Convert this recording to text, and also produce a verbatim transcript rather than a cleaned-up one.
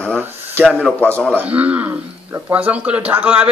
Qui a mis le poison là? Mm, le poison que le dragon avait.